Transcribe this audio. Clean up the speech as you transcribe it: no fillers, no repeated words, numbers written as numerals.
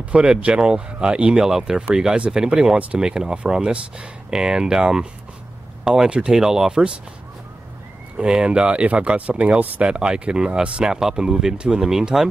Put a general email out there for you guys if anybody wants to make an offer on this, and I'll entertain all offers. And if I've got something else that I can snap up and move into in the meantime.